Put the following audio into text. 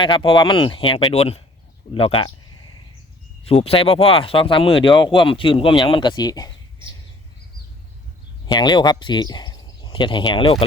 ครับเพราะว่ามันแห้งไปโดน แล้วก็ สูบใส่บ่พอ2-3 มือเดี๋ยวความชื้นความหยังมันก็สิ แห้งเร็วครับสิ เฮ็ดให้แห้งเร็วก็